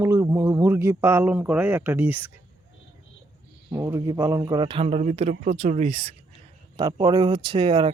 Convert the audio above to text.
মুরগি পালন করাই একটা রিস্ক। মুরগি পালন করা ঠান্ডার ভিতরে প্রচুর রিস্ক। তারপরে হচ্ছে আর।